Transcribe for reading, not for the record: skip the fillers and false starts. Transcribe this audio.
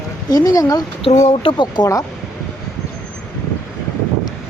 ഇനി ഞങ്ങൾ through out പൊക്കോളാം.